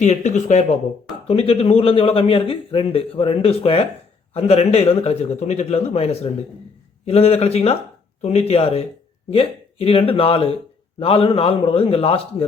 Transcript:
8க்கு square பார்ப்போம். 98 100லேருந்து எவ்வளோ கம்மியாக இருக்குது? 2. அப்போ 2 ஸ்கொயர். அந்த 2 இதில் வந்து கழிச்சிருக்கு. 98லேருந்து -2. இதுலேருந்து இதை கழிச்சிங்கன்னா 96. இங்கே 2 4, 4ன்னு 4 போடும்போது இங்கே லாஸ்ட் இங்கே.